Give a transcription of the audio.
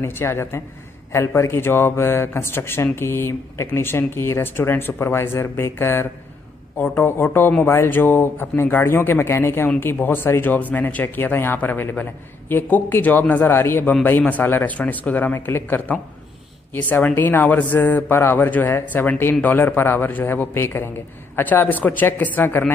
नीचे आ जाते हैं। हेल्पर की जॉब, कंस्ट्रक्शन की, टेक्नीशियन की, restaurant supervisor, baker, automobile जो अपने गाड़ियों के मैकेनिक हैं उनकी बहुत सारी जॉब्स मैंने चेक किया था, यहाँ पर अवेलेबल है। ये कुक की जॉब नज़र आ रही है, बम्बई मसाला रेस्टोरेंट, इसको ज़रा मैं क्लिक करता हूँ। ये 17 hours per hour जो है, $17 पर आवर जो है वो पे करेंगे। अच्छा, आप इसको चेक किस तरह करना है?